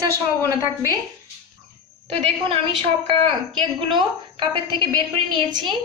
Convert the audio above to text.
যাওয়ার সম্ভাবনা থাকবে। তো দেখুন, আমি সব কেকগুলো কাপের থেকে বের করে নিয়েছি।